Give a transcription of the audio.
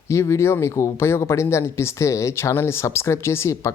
ఈ వీడియో మీకు ఉపయోగపడింది అనిపిస్తే ఛానల్ని సబ్స్క్రైబ్ చేసి.